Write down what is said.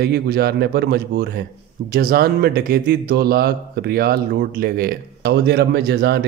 गुजारने पर मजबूर हैं। जजान में डकैती, 2 लाख रियाल लूट ले गए। सऊदी अरब में जजान।